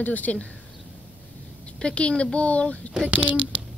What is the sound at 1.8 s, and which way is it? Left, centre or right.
Speech, centre.